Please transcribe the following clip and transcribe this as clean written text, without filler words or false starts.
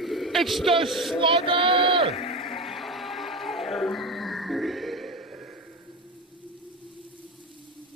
It's the Slugger!